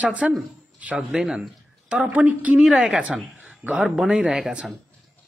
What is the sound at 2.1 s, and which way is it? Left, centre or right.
Speech, right.